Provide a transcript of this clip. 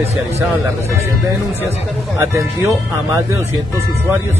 Especializado en la recepción de denuncias, atendió a más de 200 usuarios.